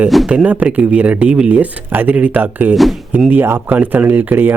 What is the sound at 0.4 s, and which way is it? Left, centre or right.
Speech, right.